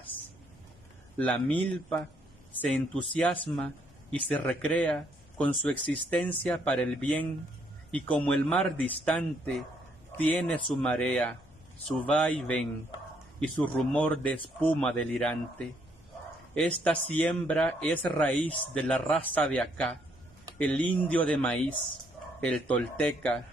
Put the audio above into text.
La milpa se entusiasma y se recrea con su existencia para el bien, y como el mar distante tiene su marea, su vaivén y su rumor de espuma delirante. Esta siembra es raíz de la raza de acá, el indio de maíz, el tolteca.